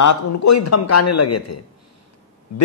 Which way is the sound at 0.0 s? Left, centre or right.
Left.